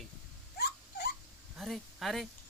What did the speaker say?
అరే అరే.